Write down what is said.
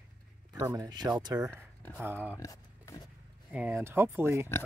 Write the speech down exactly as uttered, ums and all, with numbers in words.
permanent shelter, uh, and hopefully